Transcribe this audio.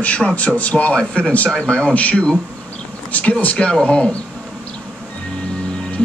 Shrunk so small I fit inside my own shoe. Skittle scattle home.